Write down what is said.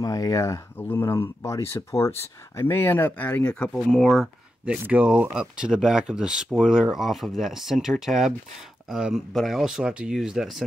My aluminum body supports. I may end up adding a couple more that go up to the back of the spoiler off of that center tab, but I also have to use that